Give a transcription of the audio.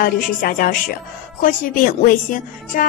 历史小教室，霍去病卫星这。